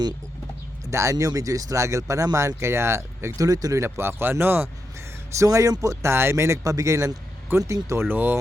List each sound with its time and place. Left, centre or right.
0.9 s speech: right
1.1 s speech: right
2.6 s speech: right
3.3 s speech: right
3.8 s speech: right
5.4 s speech: right
6.1 s speech: right
7.9 s speech: right